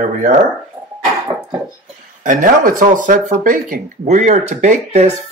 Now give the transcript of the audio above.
There we are. And now it's all set for baking. We are to bake this.